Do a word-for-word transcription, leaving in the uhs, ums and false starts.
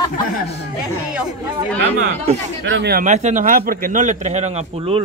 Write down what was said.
Es mío. Mamá, pero mi mamá está enojada porque no le trajeron a Pululo.